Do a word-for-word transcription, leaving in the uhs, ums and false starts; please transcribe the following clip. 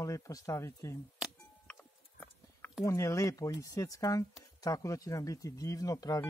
Lepo staviti. On je lepo iseckan, tako da će nam biti divno praviti.